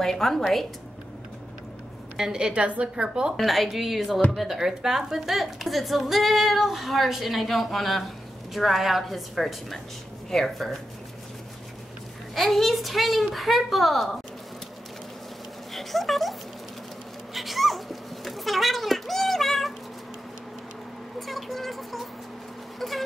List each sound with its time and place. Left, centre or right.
0.0 s a woman's voice: centre
2.1 s a woman's voice: centre
3.3 s a woman's voice: centre
12.4 s a woman's voice: centre
15.7 s speech: centre
17.3 s a sound: centre
21.3 s speech: centre
22.8 s music: centre